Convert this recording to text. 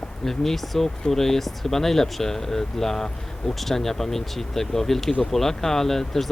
W miejscu, które jest chyba najlepsze dla uczczenia pamięci tego wielkiego Polaka, ale też